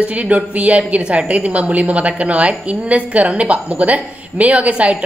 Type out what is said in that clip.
USDT.vip කියන site එක. ඉතින් මම මුලින්ම මතක් කරනවා ආයෙත් ඉන්වෙස්ට් කරන්න එපා. මොකද මේ වගේ සයිට්.